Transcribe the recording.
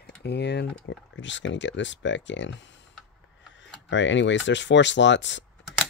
And we're just going to get this back in. All right, anyways, there's 4 slots.